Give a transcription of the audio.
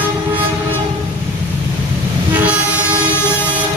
(no speech)